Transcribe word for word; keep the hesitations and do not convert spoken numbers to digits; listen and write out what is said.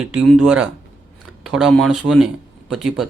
Team દ્વારા થોડા માણસોને પચીસ.